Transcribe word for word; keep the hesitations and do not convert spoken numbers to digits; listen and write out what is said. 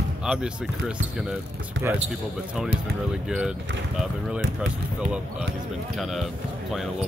Obviously, Chris is going to surprise Yeah. people, but Tony's been really good. Uh, I've been really impressed with Philip. Uh, he's been kind of playing a little